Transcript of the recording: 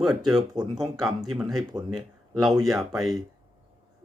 เมื่อเจอผลของกรรมที่มันให้ผลเนี่ยเราอย่าไป